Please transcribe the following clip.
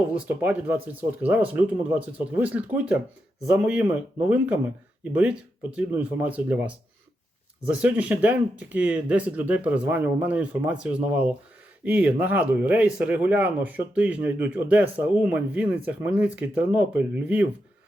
В листопаді 20%, зараз в лютому 20%. Ви слідкуйте за моїми новинками і беріть потрібну інформацію для вас. За сьогоднішній день тільки 10 людей перезванювало, у мене інформацію узнавало. І нагадую, рейси регулярно щотижня йдуть: Одеса, Умань, Вінниця, Хмельницький, Тернопіль, Львів.